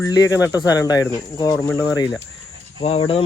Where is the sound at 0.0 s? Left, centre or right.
Centre.